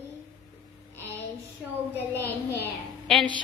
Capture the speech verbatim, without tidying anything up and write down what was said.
And show the land here. And.